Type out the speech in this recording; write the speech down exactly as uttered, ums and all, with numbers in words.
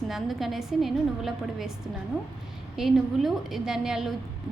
అందుకనేసి నేను నువ్వుల పొడి వేస్తున్నాను. ఈ నువ్వులు, ధనియాలు.